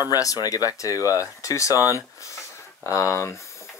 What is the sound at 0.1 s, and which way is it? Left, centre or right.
Speech, left.